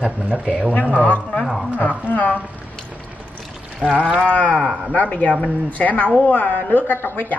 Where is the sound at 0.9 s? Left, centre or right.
Left.